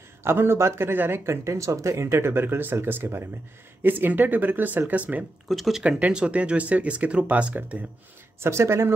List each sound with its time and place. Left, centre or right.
0.2 s speech: right
5.5 s speech: centre
5.9 s speech: centre
8.4 s speech: right